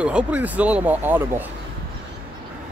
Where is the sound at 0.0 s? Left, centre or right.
Centre.